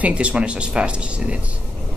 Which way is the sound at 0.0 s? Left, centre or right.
Centre.